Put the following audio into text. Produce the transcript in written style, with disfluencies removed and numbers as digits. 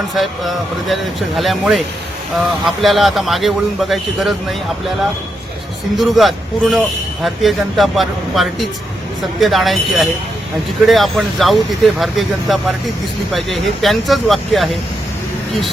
साहेब प्रदेशाध्यक्ष झाल्यामुळे आपल्याला आता मागे वळून बघायची गरज नाही. आपल्याला सिंधुदुर्गात पूर्ण भारतीय जनता पार्टीच सत्तेत आणायची आहे आणि जिकडे आपण जाऊ तिथे भारतीय जनता पार्टीच दिसली पाहिजे, हे त्यांचंच वाक्य आहे की.